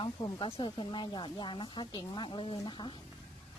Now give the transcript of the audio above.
น้องภูมิก็ช่วยคุณแม่หยอดยางนะคะ เก่งมากเลยนะคะ